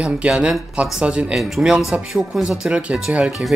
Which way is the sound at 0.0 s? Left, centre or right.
Centre.